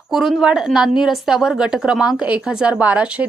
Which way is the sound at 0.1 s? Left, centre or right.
Centre.